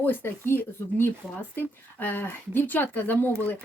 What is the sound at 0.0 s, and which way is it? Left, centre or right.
A woman's voice, left.